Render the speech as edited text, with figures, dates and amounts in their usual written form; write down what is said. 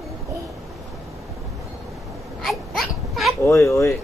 ओए ओए।